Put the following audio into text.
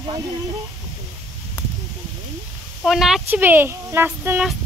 ও নাচবে, নাচতে নাচতে।